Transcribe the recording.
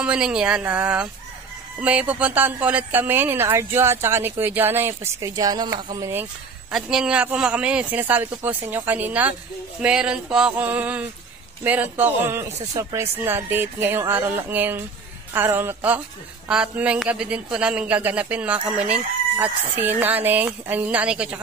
Kamuning yan, may pupuntahan po ulit kami ni na Arjo at saka ni Kuya Jano, yung po si Kuya Jano, mga kamuning. At ngayon nga po mga kamuning, sinasabi ko po sa inyo kanina, meron po akong isusurprise na date ngayong araw na to. At may gabi din po namin gaganapin mga kamuning. At si nanay, ang nanay ko tsaka